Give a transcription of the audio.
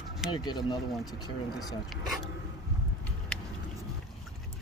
I need to get another one to carry on this side.